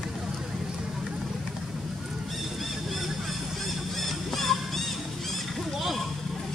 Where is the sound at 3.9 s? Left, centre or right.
Centre.